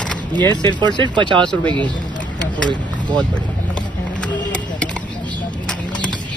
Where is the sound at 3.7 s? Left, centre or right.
Centre.